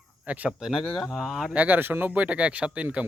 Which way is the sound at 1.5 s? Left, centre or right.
Right.